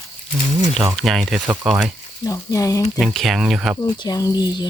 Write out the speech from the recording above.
ดอกใหญ่เทสกอย ดอกใหญ่แฮง ยังแข็งอยู่ครับ ยังแข็งดีอยู่